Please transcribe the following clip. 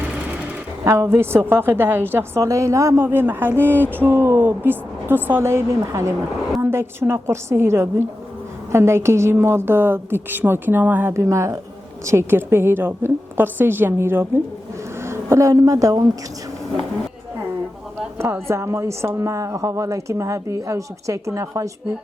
Ama vê soqaqê de 18 salê la ama vê mehelê çû 22 salê vê mehelê me. Hindek çûna qursê hîra bûn. Hindekî jî mal da dikiş makîna me hebî me çêkir pê hîra bûn. Qursê jî em hîra bûn. Wala me devam kir. Taze ama îsal me havalekî me hebî ew jî biçekî nexweş bû.